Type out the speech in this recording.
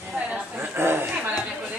Sì, ma la mia collega.